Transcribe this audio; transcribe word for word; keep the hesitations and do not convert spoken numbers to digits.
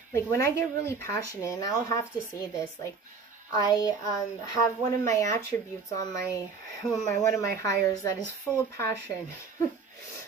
Like when I get really passionate, and I'll have to say this, like I um, have one of my attributes on my, my one of my hires that is full of passion.